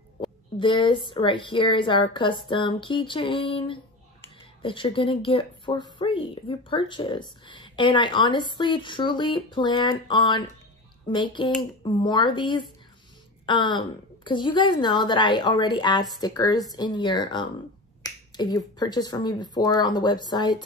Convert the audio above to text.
This right here is our custom keychain that you're gonna get for free if you purchase. And I honestly, truly plan on making more of these, because you guys know that I already add stickers in your, if you've purchased from me before on the website.